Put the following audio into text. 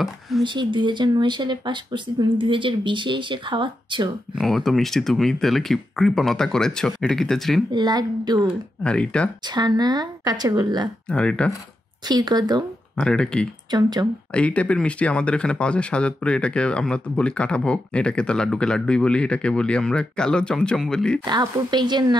আমি সেই 2009 সালে পাশ করছি, তুমি 2020-এ এসে খাওয়াচ্ছ। ও তো মিষ্টি, তুমি তাহলে কি কৃপণতা করেছো। এটা কি তাজরিন? লাড্ডু। আর এটা? ছানা কাঁচাগোল্লা। আর এটা? ক্ষীরকদম। আর এটা কি? চমচম। এই টাইপের মিষ্টি আমাদের এখানে পাওয়া যায় শাহজাদপুরে। এটাকে আমরা তো বলি কাঁটাভোগ, এটাকে তো লাড্ডুকে লাড্ডুই বলি, এটাকে বলি আমরা কালো চমচম বলি। আপুর পেজের।